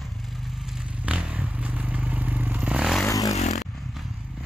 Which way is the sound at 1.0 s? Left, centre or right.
Centre.